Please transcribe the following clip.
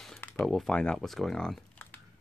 But we'll find out what's going on.